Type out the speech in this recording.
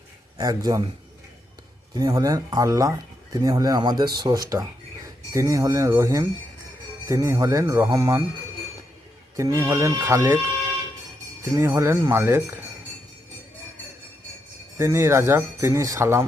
একজন, তিনি হলেন আল্লাহ, তিনি হলেন আমাদের স্রষ্টা, তিনি হলেন রহিম, তিনি হলেন রহমান, তিনি হলেন খালেক, তিনি হলেন মালেক, তিনি রাজাক, তিনি সালাম।